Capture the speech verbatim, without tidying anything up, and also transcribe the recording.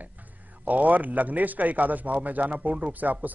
और लग्नेश का एकादश भाव में जाना पूर्ण रूप से आपको।